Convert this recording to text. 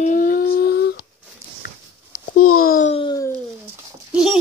Cool.